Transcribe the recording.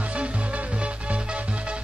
(no speech)